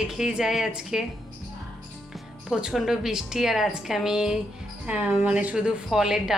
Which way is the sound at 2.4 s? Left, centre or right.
Centre.